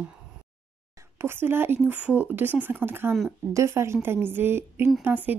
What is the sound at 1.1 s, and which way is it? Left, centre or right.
Speech, right.